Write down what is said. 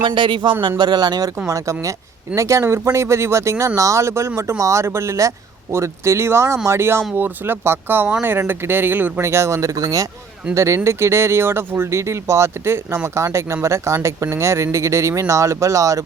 Dairy farm நண்பர்கள் அனைவருக்கும் வணக்கம்ங்க. இன்றைக்கான விற்பனை பதிவு பார்த்திங்கன்னா 4 பல் மற்றும் 6 பல்லில் ஒரு தெளிவான மடியாம்போர்ஸில் பக்காவான 2 கிடேரிகள் விற்பனைக்காக வந்திருக்குதுங்க. இந்த 2 கிடேரியோட ஃபுல் டீட்டெயில் பார்த்துட்டு நம்ம கான்டாக்ட் நம்பரை கான்டாக்ட் பண்ணுங்கள். 2 கிடேரியுமே 4 பல் 6.